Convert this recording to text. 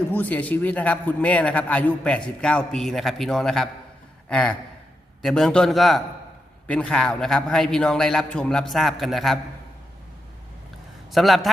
ผู้เสียชีวิตนะครับ คุณแม่นะครับ อายุ 89 ปีนะครับ พี่น้องนะครับ แต่เบื้องต้นก็เป็นข่าวนะครับ ให้พี่น้องได้รับชมรับทราบกันนะครับ สำหรับท่าน